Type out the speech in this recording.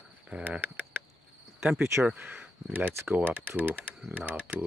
temperature. Let's go up to now to